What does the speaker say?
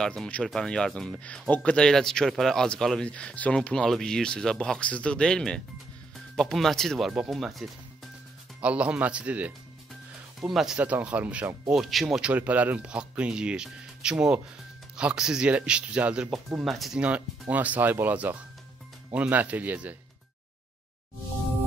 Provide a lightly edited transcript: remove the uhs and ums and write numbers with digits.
Yardımı, körpənin yardımı. O qədər elə körpələr ac qalıb, siz onun pulunu alıb yeyirsiniz. Bu haqsızlıq deyilmi? Bax bu məscid var, bax bu məscid. Allahın məscididir. Bu məscidə tanxarmışam. O kim o körpələrin haqqını yeyir, kim o haqsız yerə iş düzəldir. Bax bu məscid inan ona sahib olacaq. Onu məhv eləyəcək.